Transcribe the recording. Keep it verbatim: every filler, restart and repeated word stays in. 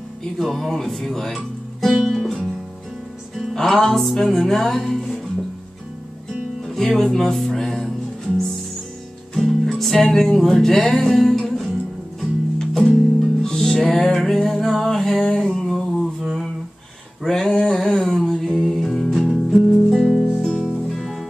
You go home if you like. I'll spend the night here with my friends, pretending we're dead, sharing our hangover remedy.